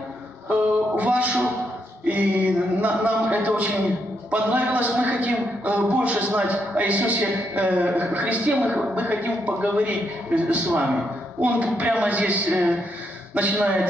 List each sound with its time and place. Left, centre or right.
0.5 s music: right
2.0 s a sound: right
4.3 s a man's voice: right